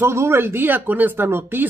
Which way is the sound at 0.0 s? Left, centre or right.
Right.